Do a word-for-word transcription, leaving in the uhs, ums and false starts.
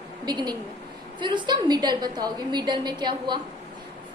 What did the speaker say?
Beginning में। फिर उसका मिडल बताओगे, मिडल में क्या हुआ।